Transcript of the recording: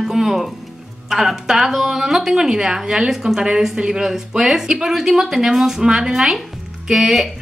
Como adaptado, no tengo ni idea, ya les contaré de este libro después. Y por último tenemos Madeline, que